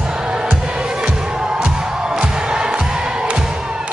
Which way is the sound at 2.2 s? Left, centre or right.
Centre.